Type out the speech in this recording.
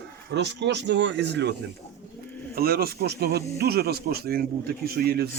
Розкошного і зльотним. Але розкошного, дуже розкошний він був, такий, що еле.